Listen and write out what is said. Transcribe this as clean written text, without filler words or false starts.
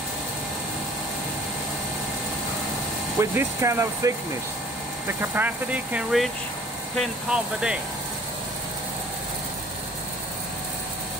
With this kind of thickness, the capacity can reach 10 tons per day.